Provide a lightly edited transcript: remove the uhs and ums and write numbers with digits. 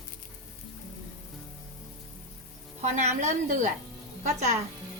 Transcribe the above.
พอน้ำเริ่มเดือดก็จะ